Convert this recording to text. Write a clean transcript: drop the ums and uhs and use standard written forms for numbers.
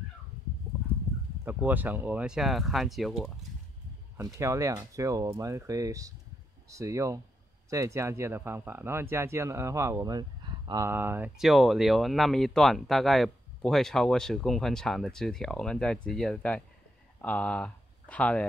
的过程。我们现在看结果，很漂亮，所以我们可以使用这嫁接的方法。然后嫁接的话，我们就留那么一段，大概不会超过10公分长的枝条，我们再直接在它的。